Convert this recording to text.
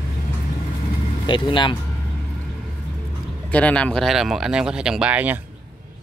Cây thứ năm. Cây thứ năm có thể là một anh em có thể trồng bay nha.